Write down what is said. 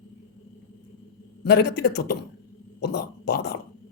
നരകത്തിന്റെ തത്വം. ഒന്ന്, പാതാളം.